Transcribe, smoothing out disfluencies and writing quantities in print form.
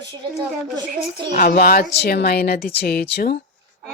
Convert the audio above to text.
అవాచ్యమైనది చేయుచు.